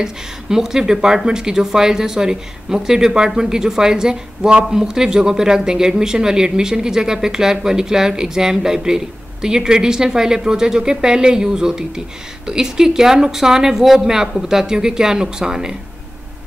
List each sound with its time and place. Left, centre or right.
0.0 s speech: centre